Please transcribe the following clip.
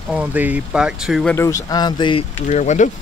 on the back two windows and the rear window.